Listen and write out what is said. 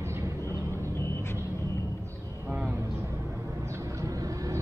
Hapana.